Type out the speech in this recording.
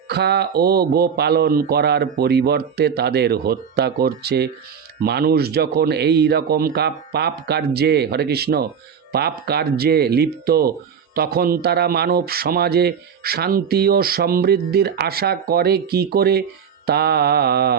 রক্ষা ও গোপালন করার পরিবর্তে তাদের হত্যা করছে। মানুষ যখন এই রকম পাপ কার্যে, হরে কৃষ্ণ, পাপ কার্যে লিপ্ত, তখন তারা মানব সমাজে শান্তি ও সমৃদ্ধির আশা করে কি করে? তা।